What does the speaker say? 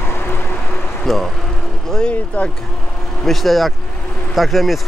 No i tak myślę, jak tak żem jest.